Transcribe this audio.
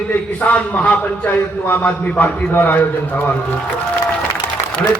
રીતે કિસાન મહાપંચાયતનું આમ આદમી પાર્ટી દ્વારા આયોજન થવાનું દોસ્તો. અને